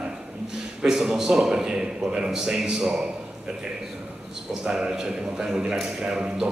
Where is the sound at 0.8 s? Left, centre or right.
Centre.